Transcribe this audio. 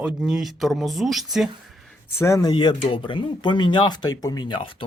Одній тормозушці. Це не є добре. Ну, поміняв та й поміняв.